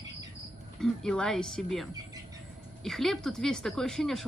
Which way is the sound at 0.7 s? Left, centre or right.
Centre.